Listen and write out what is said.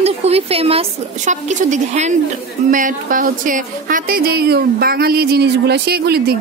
কিন্তু খুবই ফেমাস সবকিছু দিক, হ্যান্ডমেড বা হচ্ছে হাতে যেই বাঙালি জিনিসগুলো সেগুলির দিক।